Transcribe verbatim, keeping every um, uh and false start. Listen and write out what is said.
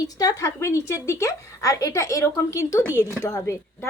নিচটা থাকবে নিচের দিকে, আর এটা এরকম কিন্তু দিয়ে দিতে হবে।